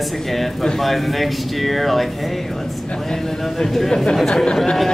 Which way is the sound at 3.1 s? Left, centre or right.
Centre.